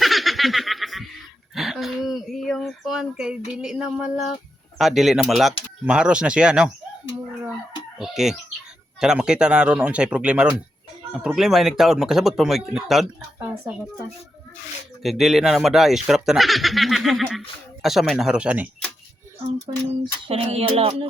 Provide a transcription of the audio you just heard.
Ang iyang kuan kay dili na malak. Ah, dili na malak. Maharos na siya, no? Mura. Okay. Kana makita na ron unsay problema ron. Ang problema ay nagtaod, makasabot pa mo nagtaod. Ah, sabot pa. Kay dili na na maday, scrap ta na. Asa may naharos ani? Ang kaning siya. Kaning iya lock. Dili na.